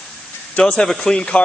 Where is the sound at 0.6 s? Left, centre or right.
Left.